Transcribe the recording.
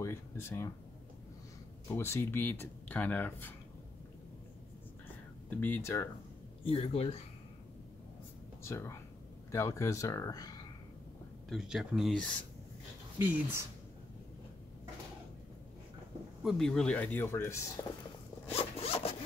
The same. But with seed beads, kind of the beads are irregular. So Dalicas are those Japanese beads would be really ideal for this.